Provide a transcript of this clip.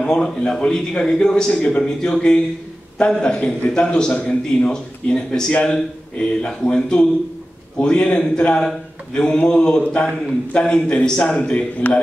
Amor en la política, que creo que es el que permitió que tanta gente, tantos argentinos, y en especial la juventud, pudiera entrar de un modo tan, tan interesante en la